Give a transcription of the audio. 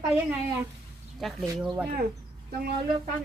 ไปยังไงอ่ะ จักเหลวว่า ต้องรอเลือกตั้ง